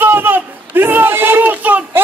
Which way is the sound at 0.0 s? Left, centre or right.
Right.